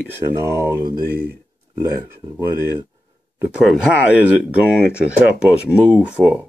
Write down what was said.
In all of these lectures? What is the purpose? How is it going to help us move forward?